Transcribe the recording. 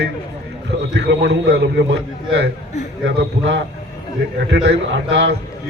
अतिक्रमण होऊन राहिलं. म्हणजे मला भीती आहे की आता पुन्हा at a time 8-10.